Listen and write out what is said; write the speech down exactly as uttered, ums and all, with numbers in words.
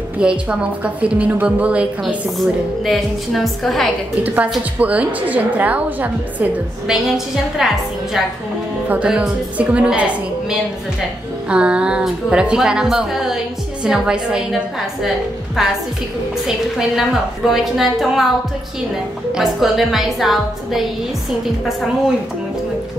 E aí, tipo, a mão fica firme no bambolê que ela Isso. segura. Daí a gente não escorrega. E tu passa, tipo, antes de entrar ou já cedo? Bem antes de entrar, assim, já com... antes, Faltando cinco minutos, é, assim. Menos até. tipo, Ah, pra ficar na mão. Antes, se não vai saindo. eu Ainda passo, é. Passo e fico sempre com ele na mão. O bom é que não é tão alto aqui, né? Mas quando é mais alto, daí sim, tem que passar muito, muito, muito.